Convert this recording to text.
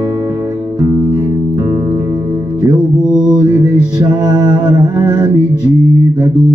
Eu vou lhe deixar a medida do